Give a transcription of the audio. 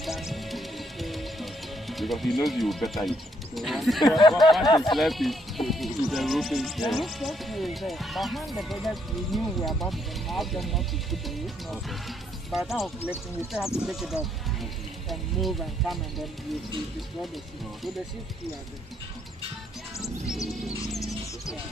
Because he knows you will better it. So what is left is the roofing. The roof is there, but when the brothers, we knew we were about to ask them not to put the roof. Okay. By the time of lifting, we still have to take it off and move and come, and then we destroy the sheet. So the sheet too are there.